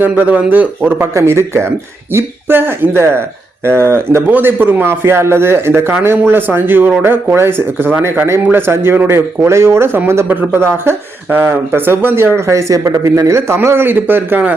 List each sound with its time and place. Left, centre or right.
0.0 s speech: right
0.9 s speech: right